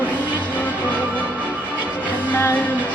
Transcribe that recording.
비주고 따뜻한 마음을.